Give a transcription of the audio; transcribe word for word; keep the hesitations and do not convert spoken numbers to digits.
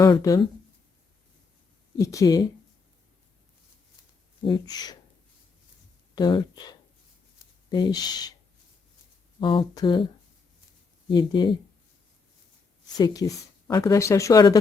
Ördüm. iki, üç, dört, beş, altı, yedi, sekiz. Arkadaşlar şu arada